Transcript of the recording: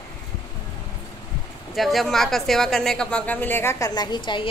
जब जब माँ का सेवा करने का मौका मिलेगा करना ही चाहिए।